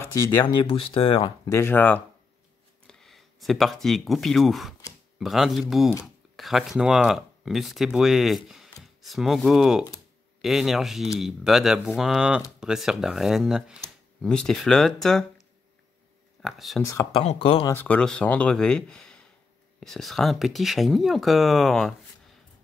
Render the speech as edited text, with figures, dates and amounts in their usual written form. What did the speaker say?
Parti, dernier booster, déjà. C'est parti, Goupilou, Brindibou, Kraknoix, Mustéboué, Smogo, Énergie, Badabouin, Dresseur d'arène, Mustéflott. Ah, ce ne sera pas encore un Scolocendre V. Et ce sera un petit shiny encore.